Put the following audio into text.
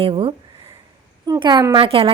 లేవు. ఇంకా మాకు ఎలా.